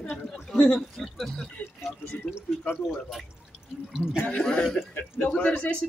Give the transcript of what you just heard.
Да се другото и кабела е важно. Много държеше.